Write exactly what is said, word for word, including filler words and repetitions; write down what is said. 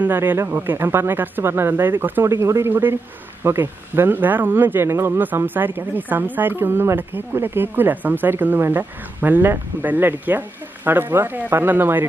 എന്താ അറിയാലോ? ഓക്കെ, ഞാൻ പറഞ്ഞ കറക്റ്റ് പറഞ്ഞത്. അതായത് കുറച്ചും കൂടി ഇങ്ങോട്ട് വരും, ഇങ്ങോട്ട് വരും. ഓക്കെ, വേറെ ഒന്നും ചെയ്യണ്ട, നിങ്ങളൊന്നും സംസാരിക്കുക. അതൊക്കെ സംസാരിക്കൊന്നും വേണ്ട, കേൾക്കൂല കേൾക്കൂല, സംസാരിക്കൊന്നും വേണ്ട. നല്ല ബെല്ലടിക്കുക, അവിടെ പോവുക, പറഞ്ഞെന്ന മാതിരി.